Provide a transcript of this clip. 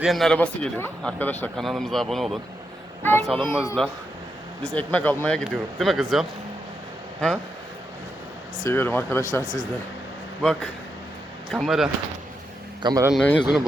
Belediyenin arabası geliyor. Arkadaşlar, kanalımıza abone olun. Masalımızla biz ekmek almaya gidiyoruz. Değil mi kızım? Ha? Seviyorum arkadaşlar sizleri. Bak kamera. Kameranın ön yüzünü.